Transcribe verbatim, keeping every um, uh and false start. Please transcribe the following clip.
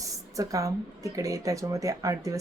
काम तिकडे, त्याच्यामध्ये आठ दिवस.